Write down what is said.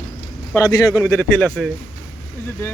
পড়া দিশা কোন ভিতরে ফেল আছে।